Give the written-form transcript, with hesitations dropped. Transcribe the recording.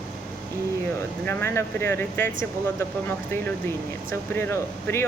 І для мене в пріоритеті було допомогти людині. Це в